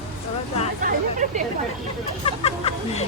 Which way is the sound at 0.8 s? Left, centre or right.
Right.